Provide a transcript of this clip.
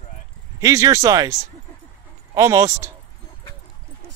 He's your size. Almost.